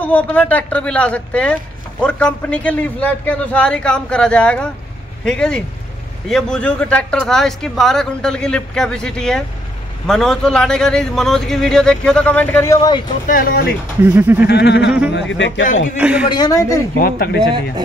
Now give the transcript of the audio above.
वो अपना ट्रैक्टर भी ला सकते हैं और कंपनी के लीफलेट के अनुसार ही काम करा जाएगा। ठीक है जी। ये बुजुर्ग ट्रैक्टर था, इसकी 12 कुंटल की लिफ्ट कैपेसिटी है। मनोज तो लाने का नहीं, मनोज की वीडियो देखी हो तो कमेंट करियो भाई, चौथे हल वाली। मनोज की देख के की वीडियो बढ़िया ना इतनी बहुत तगड़ी चली है।